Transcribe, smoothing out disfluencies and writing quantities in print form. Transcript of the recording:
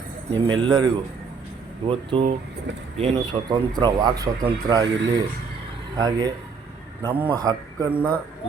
ನಿಮ್ಮೆಲ್ಲರಿಗೂ ಇವತ್ತು ಏನು ಸ್ವತಂತ್ರ, ವಾಕ್ ಸ್ವತಂತ್ರ ಆಗಿರಲಿ, ಹಾಗೆ ನಮ್ಮ ಹಕ್ಕನ್ನು.